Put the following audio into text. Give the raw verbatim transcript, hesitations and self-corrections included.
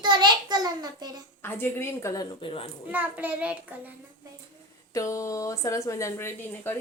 તો રેડ કલરના પહેરે. આજે ગ્રીન કલરનું પહેરવાનું હોય. ના, આપણે રેડ કલરના પહેરે. તો સરસ મજાનું રેડીને કરી.